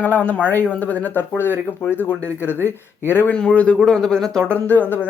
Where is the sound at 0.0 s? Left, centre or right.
Left.